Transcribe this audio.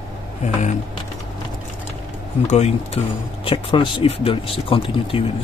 And I'm going to check first if there is a continuity with